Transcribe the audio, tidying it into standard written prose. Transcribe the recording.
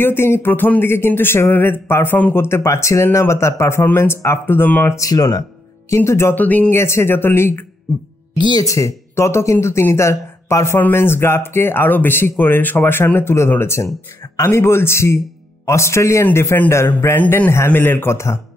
তিনি প্রথম দিকে কিন্তু সেভাবে পারফর্ম করতে পারছিলেন না বা তার performance up to the mark ছিল না, কিন্তু যত দিন গেছে, যত লিগ গিয়েছে, তত কিন্তু তিনি তার পারফরমেন্স গ্রাফকে আরও বেশি করে সবার সামনে তুলে ধরেছেন। আমি বলছি অস্ট্রেলিয়ান ডিফেন্ডার ব্র্যান্ডন হ্যামিলের কথা।